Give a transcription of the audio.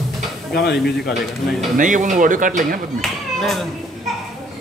गाना नहीं, म्यूजिक आ जाएगा। नहीं नहीं, वो ऑडियो काट लेंगे ना बाद में। नहीं।